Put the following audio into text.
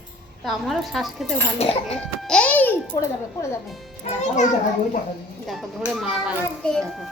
তা আমারও শ্বাস খেতে ভালো লাগে। এই পড়ে যাবে, পড়ে যাবে। দেখো ধরে মা দেখো।